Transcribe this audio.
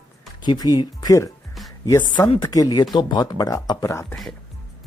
कि फिर यह संत के लिए तो बहुत बड़ा अपराध है।